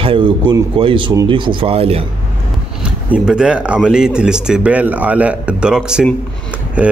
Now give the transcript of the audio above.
حيوي يكون كويس ونضيف وفعال يعني. يبقى ده عملية الاستقبال على الدراكسن.